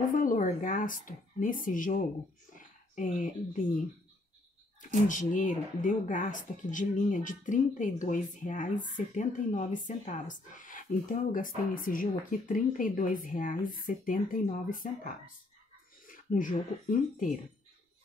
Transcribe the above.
O valor gasto nesse jogo em dinheiro, deu gasto aqui de linha de R$ 32,79. Então, eu gastei nesse jogo aqui R$ 32,79 no jogo inteiro.